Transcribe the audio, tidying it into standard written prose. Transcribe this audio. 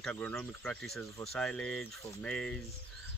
Agronomic practices for silage, for maize.